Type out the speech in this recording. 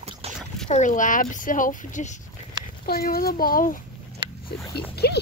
Her lab self just playing with a ball. So cute. Kitty.